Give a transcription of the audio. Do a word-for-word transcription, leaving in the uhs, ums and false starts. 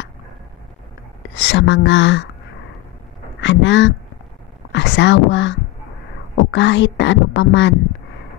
Sa mga anak, asawa, o kahit na ano paman.